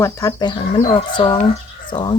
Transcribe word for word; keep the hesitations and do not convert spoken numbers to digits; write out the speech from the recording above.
วดถัดไปหันมันออกสองสอง